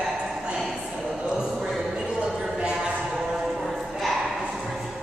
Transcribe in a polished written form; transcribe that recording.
Back to plank. So those who are in the middle of your mat or towards the back, towards your